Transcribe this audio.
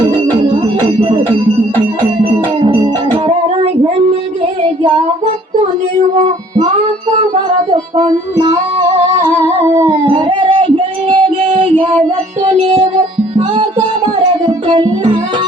ಪರರ ಹೆಣ್ಣಿಗೆ ಯಾವತ್ತು ನೀವು ಹಾಕಬಾರದು ಕಣ್ಣ. ಪರರ ಹೆಣ್ಣಿಗೆ ಯಾವತ್ತು ನೀವು ಹಾಕಬಾರದು ಕಣ್ಣ.